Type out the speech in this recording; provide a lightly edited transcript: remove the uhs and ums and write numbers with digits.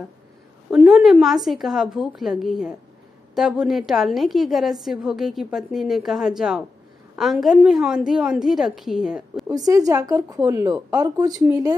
उन्होंने माँ से कहा, भूख लगी है। तब उन्हें टालने की गरज से भोगे की पत्नी ने कहा, जाओ आंगन में हौंदी औंधी रखी है, उसे जाकर खोल लो और कुछ मिले।